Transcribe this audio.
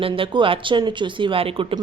నందుకు అర్చనను చూసి వారి కుటుంబ.